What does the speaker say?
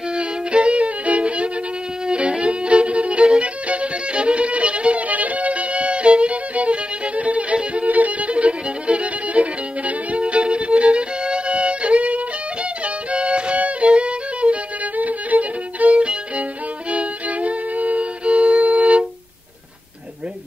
That rig.